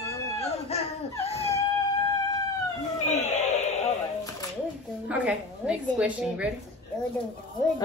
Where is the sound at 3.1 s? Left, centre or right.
Left.